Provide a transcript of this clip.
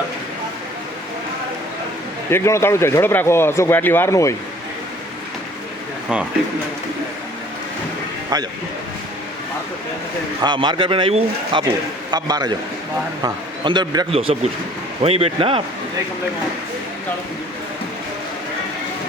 એક જણો તાળું છે, ઝડપ રાખો અશોકભાઈ, આટલી વાર ન હોય. હા, આ જાઓ. હા, માર્કર પેન આવ્યું, આપો. આપ બહાર आ जाओ. हाँ, अंदर रख दो सब कुछ, वहीं बैठना आप.